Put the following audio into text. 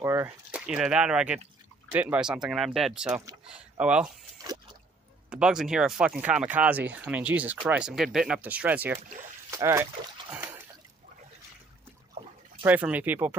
Or either that or I get bitten by something and I'm dead, so oh well. The bugs in here are fucking kamikaze. I mean, Jesus Christ, I'm getting bitten up to shreds here. All right. Pray for me, people.